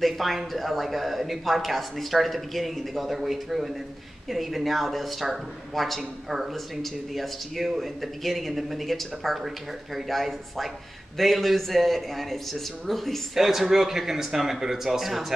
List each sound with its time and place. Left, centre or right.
0.0 s speech: centre
13.3 s speech: centre